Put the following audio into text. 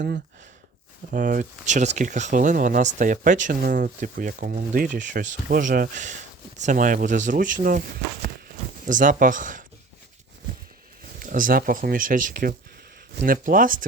Через кілька хвилин вона стає печеною, типу як у мундирі, щось схоже. Це має бути зручно. Запах у мішечків не пластик.